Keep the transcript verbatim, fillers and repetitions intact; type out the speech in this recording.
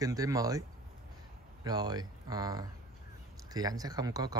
Kinh tế mới rồi à, thì anh sẽ không có.